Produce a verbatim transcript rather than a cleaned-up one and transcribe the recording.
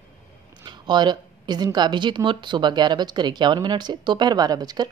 और इस दिन का अभिजीत मुहूर्त सुबह ग्यारह बजकर इक्यावन मिनट से दोपहर बारह बजकर।